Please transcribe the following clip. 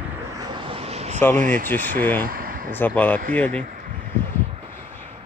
Să alunece și zăpada pielii.